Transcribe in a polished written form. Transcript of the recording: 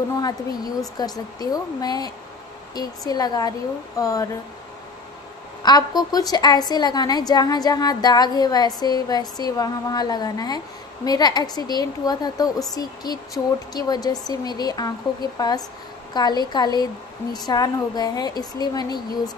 दोनों हाथ भी यूज़ कर सकते हो। मैं एक से लगा रही हूँ और आपको कुछ ऐसे लगाना है, जहाँ जहाँ दाग है वैसे वैसे वहाँ वहाँ लगाना है। मेरा एक्सीडेंट हुआ था तो उसी की चोट की वजह से मेरी आंखों के पास काले काले निशान हो गए हैं, इसलिए मैंने यूज़।